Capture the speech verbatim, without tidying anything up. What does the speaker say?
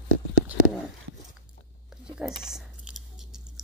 I'm trying to put you guys.